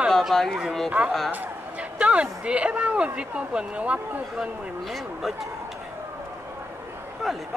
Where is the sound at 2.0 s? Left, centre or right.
Centre.